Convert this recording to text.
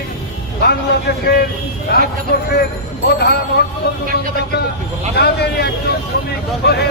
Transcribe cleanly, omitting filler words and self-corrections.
বাংলাদেশের রাজকোষের প্রধান অর্থ যোগানদাতা, তাদের একজন শ্রমিক সোহেল।